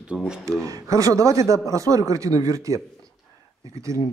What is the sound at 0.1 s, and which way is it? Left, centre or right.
Speech, centre.